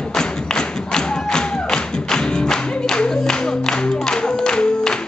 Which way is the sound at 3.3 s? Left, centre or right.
Centre.